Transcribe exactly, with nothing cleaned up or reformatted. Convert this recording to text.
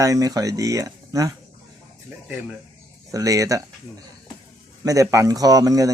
ไม่ค่อยดีอะนะ เต็มเลย สเลดอะ ไม่ได้ปั่นคอมันก็